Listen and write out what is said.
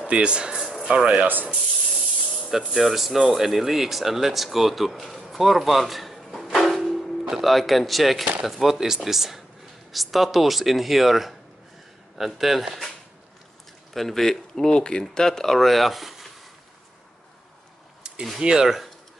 These areas that there is no any leaks, and let's go to forward that I can check that what is this status in here. And then when we look in that area in here,